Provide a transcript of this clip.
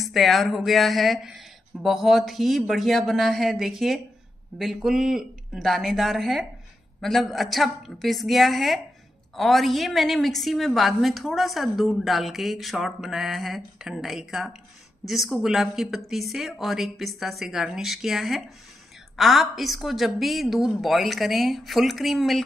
तैयार हो गया है, बहुत ही बढ़िया बना है। देखिए बिल्कुल दानेदार है, मतलब अच्छा पिस गया है। और ये मैंने मिक्सी में बाद में थोड़ा सा दूध डाल के एक शॉट बनाया है ठंडाई का, जिसको गुलाब की पत्ती से और एक पिस्ता से गार्निश किया है। आप इसको जब भी दूध बॉईल करें, full cream milk.